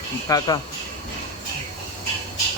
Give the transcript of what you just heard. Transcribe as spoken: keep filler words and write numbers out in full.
खा खा.